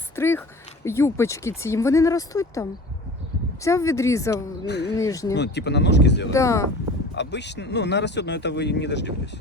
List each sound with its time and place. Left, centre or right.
0.2 s speech: centre
4.6 s speech: left
4.9 s speech: centre
5.4 s speech: left
6.3 s speech: centre
7.2 s speech: left